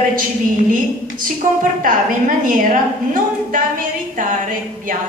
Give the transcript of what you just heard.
Civili si comportava in maniera non da meritare.